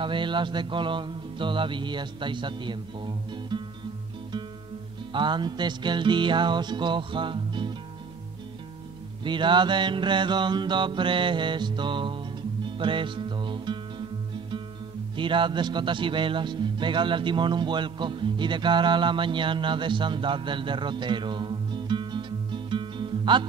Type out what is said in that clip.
Velas de Colón, todavía estáis a tiempo. Antes que el día os coja, virad en redondo presto, presto. Tirad de escotas y velas, pegadle al timón un vuelco y de cara a la mañana desandad del derrotero.